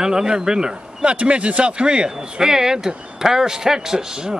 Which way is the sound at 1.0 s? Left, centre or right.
Right.